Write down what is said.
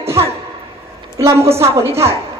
Than. Kalam khou sa khou ni thei.